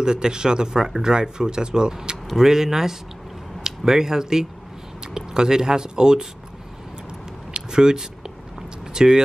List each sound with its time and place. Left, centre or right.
0.0 s speech: right
2.3 s speech: centre
7.5 s a sound: right